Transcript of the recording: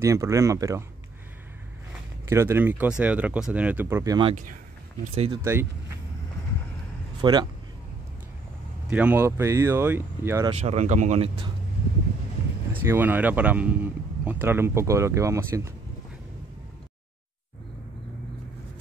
Tiene problema, pero quiero tener mis cosas y otra cosa tener tu propia máquina. Mercedito está ahí. Fuera. Tiramos dos pedidos hoy y ahora ya arrancamos con esto. Así que bueno, era para mostrarle un poco de lo que vamos haciendo.